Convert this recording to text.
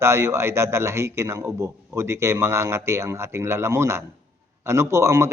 Tayo ay dadalahikin ng ubo o di kaya mangangati ang ating lalamunan. Ano po ang